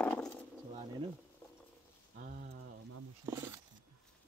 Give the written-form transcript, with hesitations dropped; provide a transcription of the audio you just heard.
저 안에는 어마무시하게 많습니다.